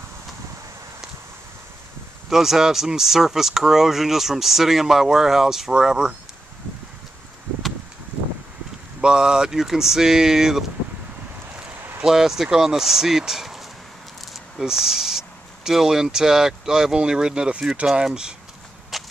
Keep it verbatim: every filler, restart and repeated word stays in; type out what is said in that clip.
Does have some surface corrosion just from sitting in my warehouse forever. But you can see the plastic on the seat is still intact. I've only ridden it a few times.